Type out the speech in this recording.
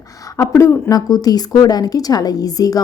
అప్పుడు నాకు తీసుకోవడానికి చాలా ఈజీగా.